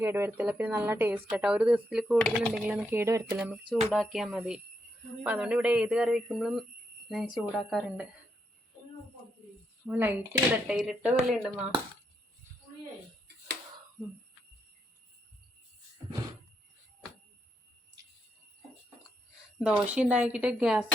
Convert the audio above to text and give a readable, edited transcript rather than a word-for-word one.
കേട് വരത്തില്ല. പിന്നെ നല്ല ടേസ്റ്റ് കേട്ടോ. ഒരു ദിവസത്തിൽ കൂടുതലുണ്ടെങ്കിലൊന്നും കേട് വരത്തില്ല, നമുക്ക് ചൂടാക്കിയാൽ മതി. അപ്പോൾ അതുകൊണ്ട് ഇവിടെ ഏത് കറി വെക്കുമ്പോഴും ഞാൻ ചൂടാക്കാറുണ്ട്. അപ്പോൾ ലൈറ്റ് ഇടട്ടെ, ഇരുട്ട് പോലെ ഉണ്ട് മാ. ദോശ ഉണ്ടാക്കിയിട്ട് ഗ്യാസ്.